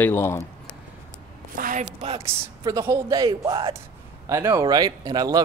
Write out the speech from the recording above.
Day long. $5 for the whole day. What? I know, right? And I love